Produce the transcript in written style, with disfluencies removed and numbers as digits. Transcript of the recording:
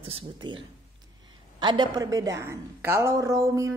Butir. Ada perbedaan. Kalau raw meal.